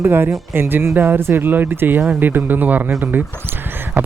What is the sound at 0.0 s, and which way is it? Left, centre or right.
Speech, right.